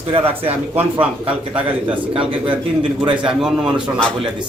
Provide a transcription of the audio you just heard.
করে রাখছে, আমি কনফার্ম কালকে টাকা দিতে আসছি। কালকে কয়ে 3 দিন ঘুরাইছে, আমি অন্য মানুষ না বলে দিছি।